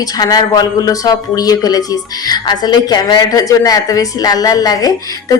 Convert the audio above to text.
ছানার বলগুলো সব পুড়িয়ে ফেলেছিস। আসলে ক্যামেরাটার জন্য এত বেশি লাল লাল লাগে। তো।